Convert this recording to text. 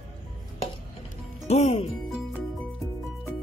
Boom!